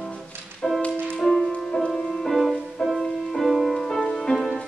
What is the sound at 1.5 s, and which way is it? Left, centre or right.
Music, centre.